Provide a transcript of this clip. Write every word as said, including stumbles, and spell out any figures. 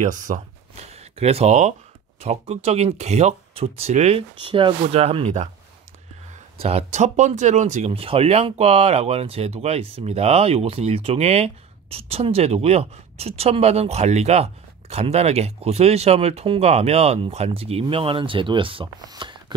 였어. 그래서 적극적인 개혁 조치를 취하고자 합니다. 자, 첫 번째로는 지금 현량과라고 하는 제도가 있습니다. 이것은 일종의 추천제도고요. 추천받은 관리가 간단하게 구슬시험을 통과하면 관직이 임명하는 제도였어.